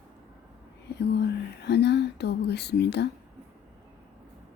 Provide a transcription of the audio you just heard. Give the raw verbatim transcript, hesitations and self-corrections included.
이걸 하나 넣어보겠습니다.